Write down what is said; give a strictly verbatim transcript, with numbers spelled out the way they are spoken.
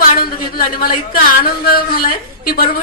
आनंद देतो आणि मला इतका आनंद झालाय की बरोबर.